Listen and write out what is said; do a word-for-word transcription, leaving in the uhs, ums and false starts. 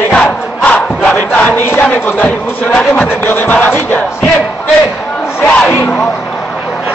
Llegar a la ventanilla me encontré un funcionario, me atendió de maravilla. Siéntese ahí.